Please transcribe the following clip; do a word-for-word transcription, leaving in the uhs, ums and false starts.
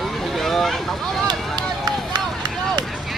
Bây giờ.